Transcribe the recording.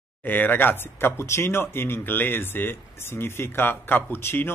Ragazzi, cappuccino in inglese significa cappuccino.